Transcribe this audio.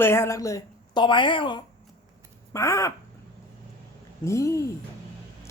เลยฮะรักเลย ต่อไปฮะ มาบ นี่